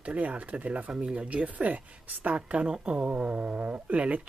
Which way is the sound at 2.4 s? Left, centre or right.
Right.